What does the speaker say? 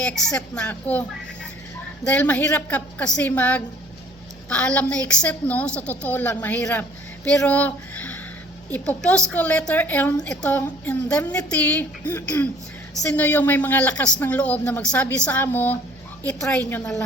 Exit na ako. Dahil mahirap kasi mag paalam na exit, no? Sa totoo lang, mahirap. Pero ipopost ko later on itong indemnity. Sino yung may mga lakas ng loob na magsabi sa amo, itry nyo na lang.